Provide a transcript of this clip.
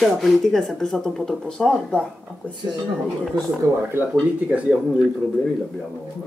La politica è sempre stata un po' troppo sorda a queste Sì, no, richieste. Questo che, guarda, che la politica sia uno dei problemi l'abbiamo.